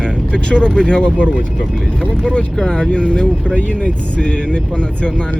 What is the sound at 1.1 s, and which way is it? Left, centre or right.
Speech, left.